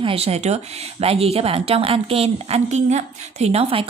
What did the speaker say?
Hai C trước. Và gì các bạn, trong anken, ankin á thì nó phải.